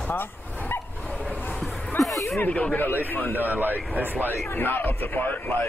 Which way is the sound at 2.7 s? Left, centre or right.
Left.